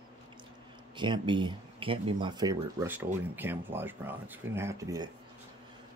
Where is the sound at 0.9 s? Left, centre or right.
Centre.